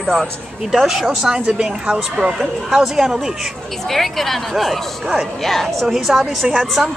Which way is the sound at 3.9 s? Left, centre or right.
Centre.